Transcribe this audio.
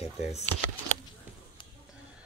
At this.